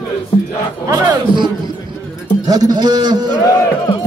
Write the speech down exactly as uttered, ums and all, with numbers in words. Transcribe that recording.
Agịdịgo.